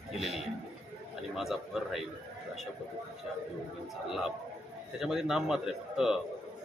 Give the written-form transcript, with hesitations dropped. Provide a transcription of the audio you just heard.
केलेली आहे आणि माझा भर राहील की अशा पद्धतीच्या योजनेचा लाभ त्याच्यामध्ये नाममात्र आहे फक्त.